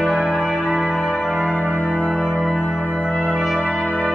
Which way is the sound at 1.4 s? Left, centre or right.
Left.